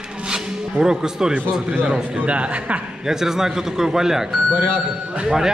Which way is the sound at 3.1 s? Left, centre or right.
Centre.